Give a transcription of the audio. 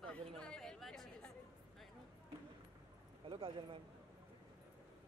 Kajal ma'am. Hello Kajal ma'am.